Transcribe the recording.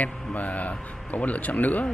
Và có một lựa chọn nữa.